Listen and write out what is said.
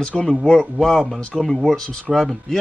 It's gonna be worthwhile, man. It's gonna be worth subscribing. Yeah.